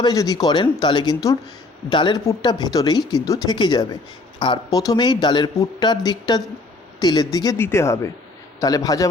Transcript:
যদি করেন তাহলে কিন্তু ডালের পুরটা ভেতরেই কিন্তু থেকে যাবে। আর প্রথমেই ডালের পুরটার দিকটা তেলের দিকে দিতে হবে, তাহলে ভাজা।